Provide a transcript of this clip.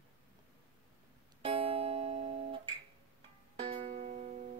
(no speech)